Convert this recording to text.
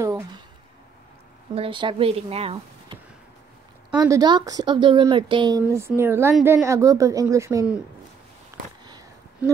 I'm going to start reading now. On the docks of the River Thames near London, a group of Englishmen.